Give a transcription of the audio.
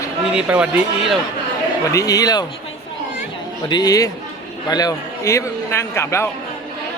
นี่ไปหวัดดีอีเร็วหวัดดีอีเร็ว หวัดดีอีไปเร็วอีนั่งกลับแล้ว